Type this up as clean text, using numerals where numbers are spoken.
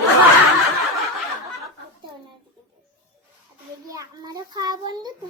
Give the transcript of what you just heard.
করতে হবে না। আজকে দিয়ে আমারও খাওয়া বন্ধ।